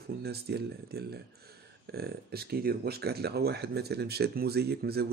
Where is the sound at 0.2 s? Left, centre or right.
Right.